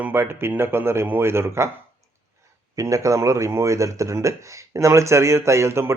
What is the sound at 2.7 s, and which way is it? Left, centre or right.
Speech, right.